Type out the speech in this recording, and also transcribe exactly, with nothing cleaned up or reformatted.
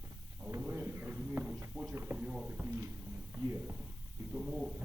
Але ми розуміємо, що почерк у нього такий є. І тому.